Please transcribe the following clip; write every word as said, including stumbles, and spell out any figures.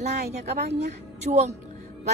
Like nha các bác nhé, chuông.